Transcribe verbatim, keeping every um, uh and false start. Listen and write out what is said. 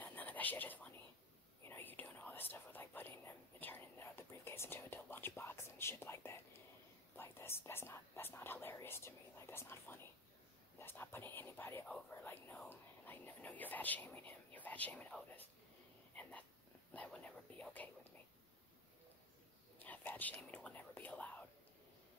None of that shit is funny. You know, you doing all this stuff with like putting them, turning the, the briefcase into a lunchbox and shit like that. Like that's, that's not, that's not hilarious to me. Like that's not funny. That's not putting anybody over. Like no, like no, no, you're fat shaming him. You're fat shaming Otis, and that, that will never be okay with me. Fat shaming will never be allowed.